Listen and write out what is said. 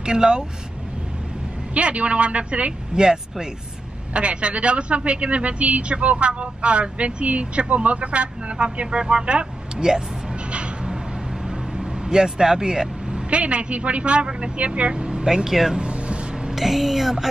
Loaf? Yeah, do you want to warm it up today? Yes, please. Okay, so the double smoked bacon, the venti triple caramel, venti triple mocha frap, and then the pumpkin bread warmed up? Yes. Yes, that'll be it. Okay, 1945, we're going to see you up here. Thank you. Damn, I